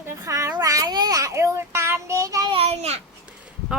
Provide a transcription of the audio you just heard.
ของหวานนี่แหละดูตามนี้ได้เลยเนี่ย